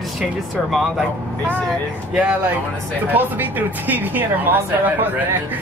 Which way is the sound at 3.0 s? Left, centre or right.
Right.